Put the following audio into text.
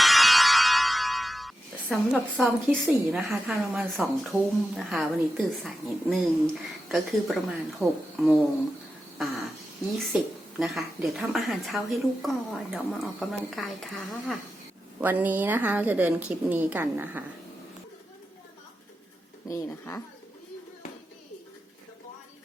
สำหรับซองที่ 4 นะคะทานประมาณ2ทุ่มนะคะ วันนี้ตื่นสายนิดนึง ก็คือประมาณ6โมง20นะคะ เดี๋ยวทำอาหารเช้าให้ลูกก่อน เดี๋ยวมาออกกำลังกายค่ะ วันนี้นะคะเราจะเดินคลิปนี้กันนะคะ นี่นะคะ